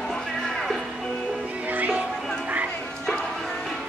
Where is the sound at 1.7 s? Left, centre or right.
Right.